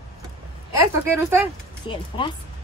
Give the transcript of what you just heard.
¿Esto quiere usted? Sí, el frasco.